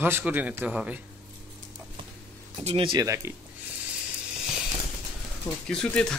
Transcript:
অভ্যাস করে নিতে হবে। একটু নিচে রাখি, কিছুতেই।